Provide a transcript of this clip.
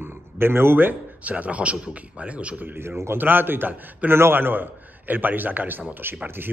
BMW se la trajo a Suzuki, ¿vale? Con Suzuki le hicieron un contrato y tal, pero no ganó el París-Dakar esta moto. Sí participó.